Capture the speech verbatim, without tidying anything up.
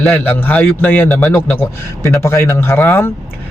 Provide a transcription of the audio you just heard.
Ang hayop na yan na manok na pinapakain ng haram.